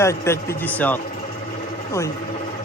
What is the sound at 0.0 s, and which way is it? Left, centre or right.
Speech, centre.